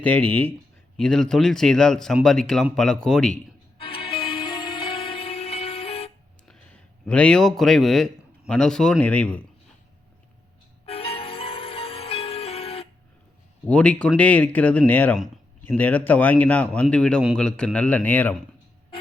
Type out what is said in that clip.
தேடி இதில் தொழில் செய்தால் சம்பாதிக்கலாம் பல கோடி. விலையோ குறைவு, மனசோ நிறைவு. ஓடிக்கொண்டே இருக்கிறது நேரம். இந்த இடத்த வாங்கினா வந்துவிடும் உங்களுக்கு நல்ல நேரம்.